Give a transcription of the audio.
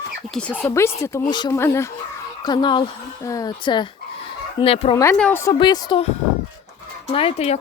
Якісь особисті, тому що в мене канал це не про мене особисто. Знаєте, як